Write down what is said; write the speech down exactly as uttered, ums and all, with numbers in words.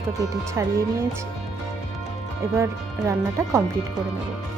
তো কেটে ছাড়িয়ে নিয়েছি। এবার রান্নাটা কমপ্লিট করে নেব।